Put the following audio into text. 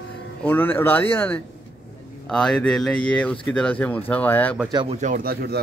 उन्होंने उड़ा दिया उन्होंने। ये देख लें, ये उसकी तरह से मुनसब आया है, बच्चा बुच्चा उड़ता छुड़ता।